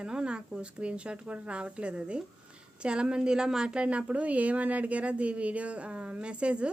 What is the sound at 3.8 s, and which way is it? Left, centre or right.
Speech, right.